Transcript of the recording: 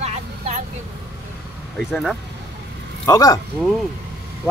ऐसा ना होगा।